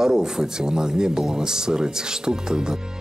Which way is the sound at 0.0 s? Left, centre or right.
Centre.